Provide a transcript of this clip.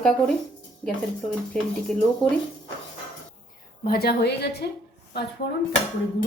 হালকা করে গ্যাসের ফ্লেমটিকে লো করে ভাজা হয়ে গেছে পাঁচফোড়ন। তারপরে গুঁড়ো।